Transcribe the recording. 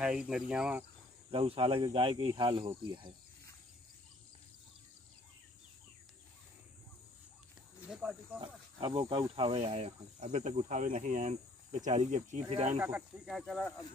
है नरियावा गौशाला के गाय की हाल होती है। अब वो का उठावे आए हैं, अभी तक उठावे नहीं आए बेचारी जब चीज हिरान को। ठीक है चला।